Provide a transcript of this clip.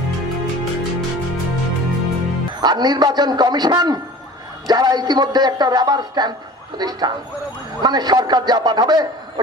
আর নির্বাচন কমিশন যারা ইতিমধ্যে একটা রাবার স্ট্যাম্প প্রতিষ্ঠান, মানে সরকার যা পাঠাবে।